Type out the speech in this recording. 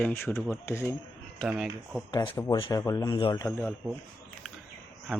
আমি শুরু করতেছি। তো আমি আগে খোপটা আজকে পরিষ্কার করলাম জল টল দিয়ে অল্প। আর।